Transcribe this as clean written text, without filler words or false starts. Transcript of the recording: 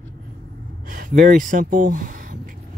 Very simple.